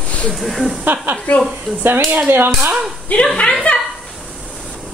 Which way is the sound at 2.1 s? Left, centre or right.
Right.